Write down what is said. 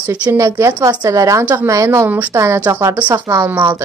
Üçün nəqliyyat vasitələri ancaq müəyyən olunmuş dayanacaqlarda saxlanılmalıdır.